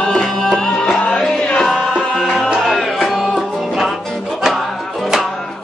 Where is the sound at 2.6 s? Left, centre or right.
Centre.